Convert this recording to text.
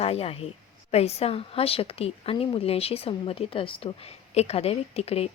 काय आहे? पैसा हा शक्ती आणि मूल्यांशी संबंधित असतो. एखाद्या व्यक्तीकडे.